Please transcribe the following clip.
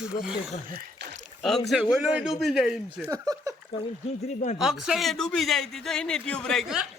અક્ષય ઓલો ડૂબી જાય એમ છે. અક્ષય એ ડૂબી જાય હતી, જો એની ટ્યુબ રાખી.